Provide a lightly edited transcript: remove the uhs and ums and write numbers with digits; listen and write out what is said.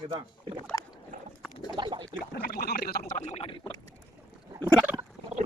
தான்.